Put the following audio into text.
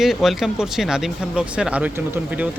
Welcome করছি নাদিম খান ব্লগসের আরও একটি নতুন ভিডিওতে।